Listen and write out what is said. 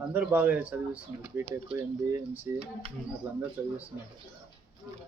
అందరూ బాగా చదివిస్తున్నారు. BTech, MBA, MCA అట్లా అందరూ చదివిస్తున్నారు.